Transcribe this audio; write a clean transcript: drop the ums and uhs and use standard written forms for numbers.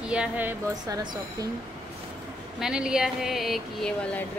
किया है बहुत सारा शॉपिंग। मैंने लिया है एक ये वाला।